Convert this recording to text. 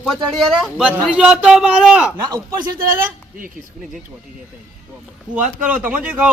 ઉપર ચડી રે. ભત્રીજો હતો મારો. ના, ઉપર છે ચડ્યા હતા? એ ખિસકુની જઈને ચોટી ગયા હતા. હું વાત કરો, તમે જે કહો.